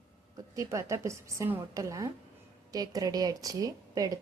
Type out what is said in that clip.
குத்தி பார்த்தா பிசு பிசுன்னு ஒட்டலை. கேக் ரெடி ஆகிடுச்சு. இப்போ எடுத்து.